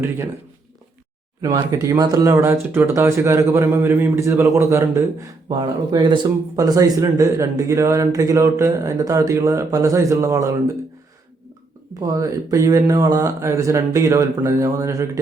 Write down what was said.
ഇരിക്കുകയാണ്. പിന്നെ മാർക്കറ്റിൽ മാത്രമല്ല, അവിടെ ചുറ്റുവട്ടത്തെ ആവശ്യക്കാരൊക്കെ പറയുമ്പോൾ ഇവർ മീൻ പിടിച്ചത് പല കൊടുക്കാറുണ്ട്. വാളകളൊക്കെ ഏകദേശം പല സൈസിലുണ്ട്. 2 കിലോ 2.5 കിലോ തൊട്ട് അതിന്റെ താഴത്തേക്കുള്ള പല സൈസിലുള്ള വാളകളുണ്ട്. അപ്പോൾ ഇപ്പോൾ ഈ വരുന്ന വാള ഏകദേശം 2 കിലോ വലിപ്പമുണ്ടായിരുന്നു. ഞാൻ വന്നതിന് ശേഷം കിട്ടിയ.